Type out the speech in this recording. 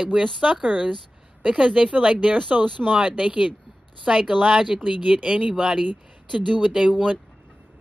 We're suckers because they feel like they're so smart they could psychologically get anybody to do what they want.